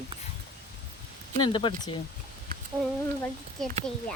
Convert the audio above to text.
ഇന്ന് എന്താ പഠിച്ചേ? ഒന്നും പഠിച്ചിട്ടില്ല.